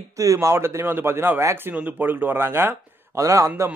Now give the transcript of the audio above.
அனைத்து மாவட்டத்திலுமே வந்து பார்த்தீங்கன்னா வேக்சின் வந்து போட்டுக்கிட்டு வர்றாங்க. அதனால் அந்த